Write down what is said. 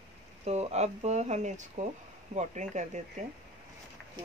तो अब हम इसको वाटरिंग कर देते हैं।